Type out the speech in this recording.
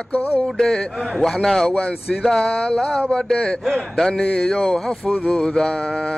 Kowdhe, waxna waan sidaa labadhe, daniyow ha fududaan.